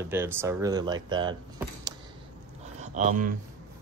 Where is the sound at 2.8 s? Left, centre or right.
Centre.